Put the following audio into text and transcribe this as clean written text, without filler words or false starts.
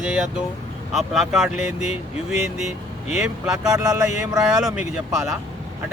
చేయొద్దు, ఆ ప్లకార్డులు ఏంది, ఇవి ఏంది, ఏం ప్లకార్డులల్లో ఏం రాయాలో మీకు చెప్పాలా? అంటే.